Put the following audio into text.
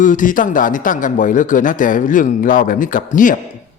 คือที่ตั้งด่านนี่ตั้งกันบ่อยเหลือเกินนะแต่เรื่องราวแบบนี้กลับเงียบ